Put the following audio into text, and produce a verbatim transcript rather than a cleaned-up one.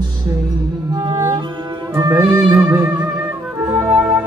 Amen, amen.